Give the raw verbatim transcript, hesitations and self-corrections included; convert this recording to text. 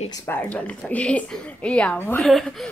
Expired by the time you get Yeah.